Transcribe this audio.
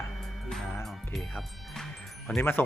นะโอเคครับ วันนี้มาส่ง